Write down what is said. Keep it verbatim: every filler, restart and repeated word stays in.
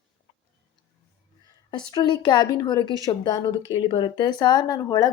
ಅಷ್ಟರಲ್ಲಿ ಕ್ಯಾಬಿನ್ ಹೊರಗೆ ಶಬ್ದ ಅನ್ನೋದು ಕೇಳಿ ಬರುತ್ತೆ. ಸಾರ್, ನಾನು ಒಳಗೆ.